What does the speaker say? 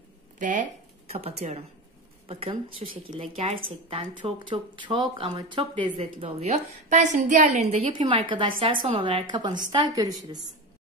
Ve kapatıyorum. Bakın şu şekilde gerçekten çok çok çok ama çok lezzetli oluyor. Ben şimdi diğerlerini de yapayım arkadaşlar. Son olarak kapanışta görüşürüz.